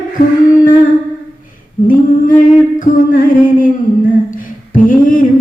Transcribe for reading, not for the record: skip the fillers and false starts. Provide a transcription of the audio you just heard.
നിങ്ങൾക്കു നരനെന്ന പേരു.